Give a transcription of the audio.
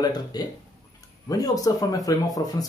Letter A. When you observe from a frame of reference